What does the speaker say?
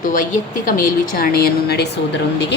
ವೈಯಕ್ತಿಕ ಮೇಲ್ವಿಚಾರಣೆಯನ್ನು ನಡೆಸುವುದರೊಂದಿಗೆ.